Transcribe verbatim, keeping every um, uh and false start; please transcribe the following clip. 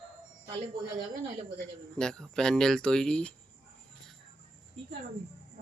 তাহলে বোঝা যাবে, নাহলে বোঝা যাবে না। দেখো প্যান্ডেল তৈরি। কি কারণে?